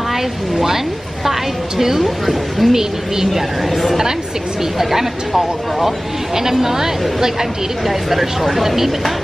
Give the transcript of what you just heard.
5'1", 5'2", maybe being generous. And I'm 6 feet, like I'm a tall girl, and I'm not, like I've dated guys that are shorter than me, but not